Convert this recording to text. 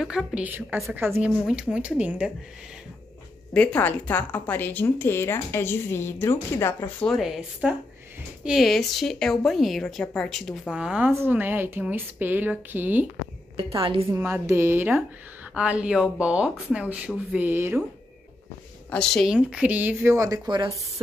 O capricho, essa casinha é muito, muito linda. Detalhe, tá? A parede inteira é de vidro, que dá pra floresta. E este é o banheiro, aqui a parte do vaso, né? Aí tem um espelho aqui, detalhes em madeira. Ali ó o box, né? O chuveiro. Achei incrível a decoração.